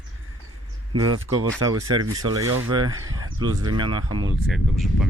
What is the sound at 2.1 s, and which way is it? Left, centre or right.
Speech, centre.